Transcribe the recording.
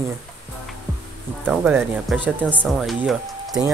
Então, galerinha, preste atenção aí, ó. Tem